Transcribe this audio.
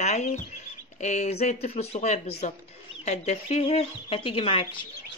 الرعاية زي الطفل الصغير بالظبط، هتدفيها هتيجي معاكي.